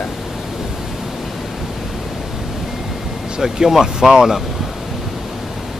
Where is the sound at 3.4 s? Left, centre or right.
Centre.